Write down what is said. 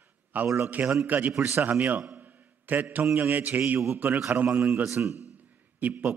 아울러 개헌까지 불사하며 대통령의 제2요구권을 가로막는 것은 입법.